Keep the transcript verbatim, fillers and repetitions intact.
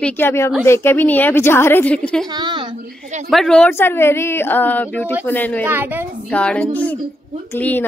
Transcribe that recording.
के अभी हम देखे भी नहीं है, अभी जा रहे देखने। But roads are very beautiful and very gardens clean.